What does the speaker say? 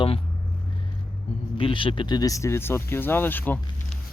Більше 50% залишку.